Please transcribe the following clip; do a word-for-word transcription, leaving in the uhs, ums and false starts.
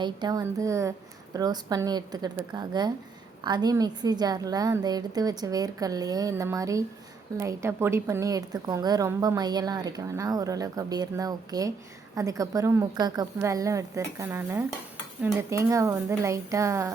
லைட்டாக வந்து ரோஸ்ட் பண்ணி எடுத்துக்கிறதுக்காக. அதே மிக்ஸி ஜாரில் அந்த எடுத்து வச்ச வேர்க்கடலையே இந்த மாதிரி லைட்டாக பொடி பண்ணி எடுத்துக்கோங்க. ரொம்ப மையெல்லாம் அரைக்க வேணாம், ஓரளவுக்கு அப்படி இருந்தால் ஓகே. அதுக்கப்புறம் முக்கால் கப் வெல்லம் எடுத்துருக்கேன் நான். இந்த தேங்காவை வந்து லைட்டாக.